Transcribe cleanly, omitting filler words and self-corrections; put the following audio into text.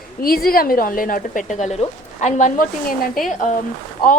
ఈజీగా మీరు online order పెట్టగలరు. And one more thing ఏంటంటే,